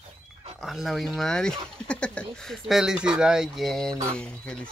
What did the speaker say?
Hola, mi Mari. Felicidades, Jenny. Felicidades.